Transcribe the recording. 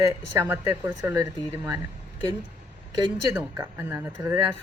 ശമത്തെക്കുറിച്ചുള്ളൊരു തീരുമാനം. കെഞ്ചി നോക്കാം എന്നാണ്. ധൃതരാഷ്ട്ര.